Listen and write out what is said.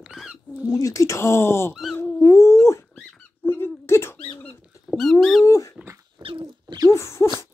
Muñequito. Uy, muñequito. Uy. Uf, uf.